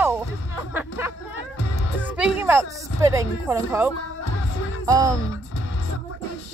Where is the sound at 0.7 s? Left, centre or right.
Centre.